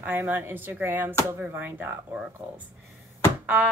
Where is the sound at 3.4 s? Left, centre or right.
Right.